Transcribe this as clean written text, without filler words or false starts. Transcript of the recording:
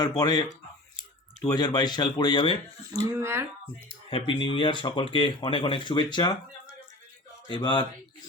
পরে 2022 সাল পড়ে যাবে। New year. Happy new year, সকলকে অনেক অনেক শুভেচ্ছা। এবার।